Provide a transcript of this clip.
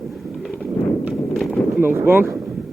Nosebonk.